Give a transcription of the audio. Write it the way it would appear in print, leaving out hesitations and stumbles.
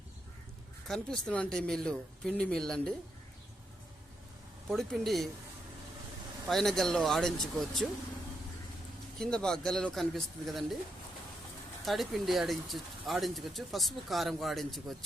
కనిపిస్తున్నటువంటి మిల్లు పిండి మిల్లు అండి. పొడి పిండి పైన గల్లలో ఆడించుకోవచ్చు. కింద గల్లలో కనిపిస్తుంది కదండి, తడి పిండి ఆడించుకోవచ్చు, పసుపు కారం ఆడించుకోవచ్చు.